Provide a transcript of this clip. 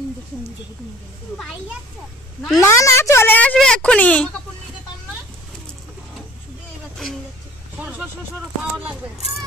না না, চলে আসবে এক্ষুনি। সরো সরো সরো, পাওয়া লাগবে।